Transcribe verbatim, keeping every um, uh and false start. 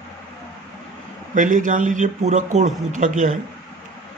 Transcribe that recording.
पहले जान लीजिए पूरक कोण होता क्या है।